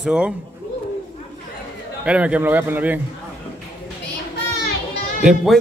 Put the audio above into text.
Eso. Espérenme que me lo voy a poner bien. Después.